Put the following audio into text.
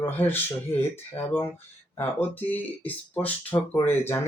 সহিত এবং অতি স্পষ্ট করে।